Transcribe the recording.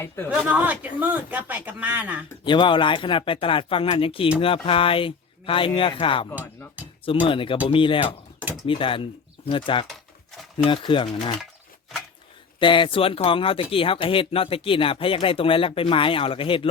เพื่อมาฮอดจนมืดกลับไปกลับมาน่ะ อย่าเว้าหลาย ขนาดไปตลาดฝั่งนั้นยังขี่เฮือพาย พายเฮือข้าม ก่อนเนาะ ซุมื้อนี่ก็บ่มีแล้ว มีแต่เฮือจักร เฮือเครื่องอะนะ แต่สวนของเฮาแต่กี้เฮาก็เฮ็ดเนาะ แต่กี้น่ะ ไผอยากได้ตรงไหนแล้วไปหมายเอา แล้วก็เฮ็ด